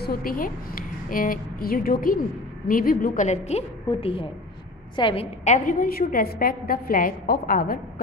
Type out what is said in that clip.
होती है, ये जो कि navy blue colour की होती है। Seventh, everyone should respect the flag of our.